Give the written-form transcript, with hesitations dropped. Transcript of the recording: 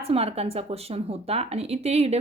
5 मार्कांचा question होता आणि इथे.